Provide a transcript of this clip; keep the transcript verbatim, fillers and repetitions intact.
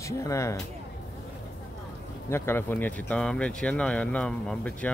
Chia nè nhớ California chỉ tao lên chia nó nó mà bây.